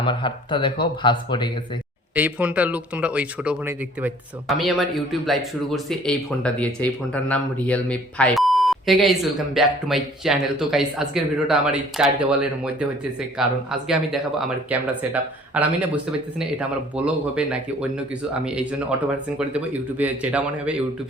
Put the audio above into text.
আমার হাতটা দেখো ভাঁজ পড়ে গেছে। এই ফোনটার লুক তোমরা ওই ছোট ফোনেই দেখতে পাচ্ছ। আমি আমার ইউটিউব লাইভ শুরু করছি এই ফোনটা দিয়েছে। এই ফোনটার নাম Realme 5। Hey guys, welcome back to my channel. তো গাইস, আজকের ভিডিওটা আমার এই চার দেওয়ালের মধ্যে হচ্ছে, কারণ আজকে আমি দেখাবো আমার camera set up. আর আমি না বুঝতে পারতেছি না এটা আমার ব্লগ হবে নাকি অন্য কিছু। আমি এই জন্য অটো ভার্সন করে দেবো। ইউটিউবে যেটা মনে হবে ইউটিউব।